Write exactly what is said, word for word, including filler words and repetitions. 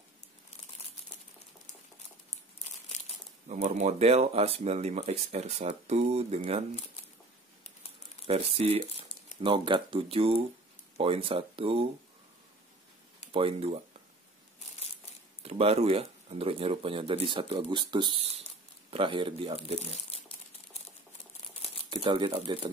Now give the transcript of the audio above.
Nomor model A sembilan lima X R satu dengan versi Nougat tujuh titik satu titik dua. Terbaru ya Androidnya rupanya, dari satu Agustus terakhir di update-nya. Kita lihat update.